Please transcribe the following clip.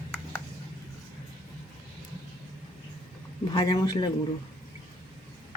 ভাজা মশলা গুঁড়ো।